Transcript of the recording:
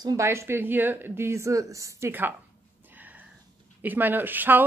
Zum Beispiel hier diese Sticker. Ich meine, schau.